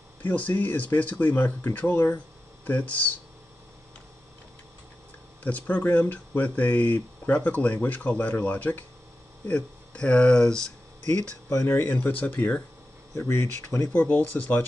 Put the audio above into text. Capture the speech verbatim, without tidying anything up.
P L C is basically a microcontroller that's, that's programmed with a graphical language called ladder logic. It has eight binary inputs up here. It reads twenty-four volts as logic.